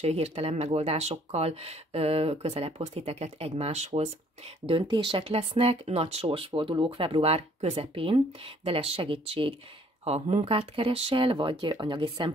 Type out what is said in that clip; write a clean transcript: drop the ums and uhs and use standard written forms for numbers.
Hirtelen megoldásokkal közelebb hoz titeket egymáshoz. Döntések lesznek, nagy sorsfordulók február közepén, de lesz segítség, ha munkát keresel, vagy anyagi